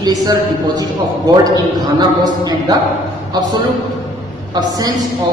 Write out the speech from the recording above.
Placer deposit of gold in Ghana coast and the absolute absence of